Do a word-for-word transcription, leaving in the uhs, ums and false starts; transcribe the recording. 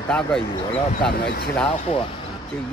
打个药了，干个其他活，就。